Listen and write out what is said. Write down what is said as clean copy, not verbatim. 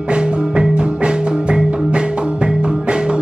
(no speech)